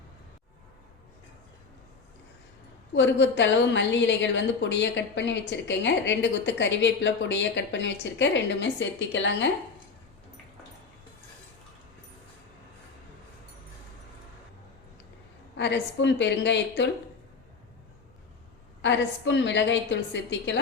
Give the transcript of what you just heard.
ஒரு கொத்தளவு மல்லி இலைகள் வந்து பொடியாக கட் பண்ணி வச்சுருக்கேங்க. 2 கொத்து கறிவேப்பிலை பொடியாக கட் பண்ணி வச்சுருக்கேன். ரெண்டுமே சேர்த்திக்கலாங்க. அரை ஸ்பூன் பெருங்காயத்தூள், அரை ஸ்பூன் மிளகாய்த்தூள் சேர்த்திக்கலாம்.